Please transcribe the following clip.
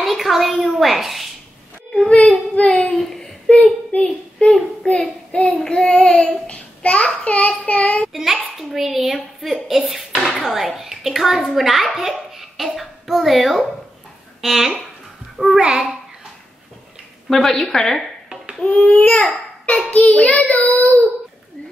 Any color you wish. The next ingredient is food coloring. The colors what I picked is blue and red. What about you, Carter? No. Yellow.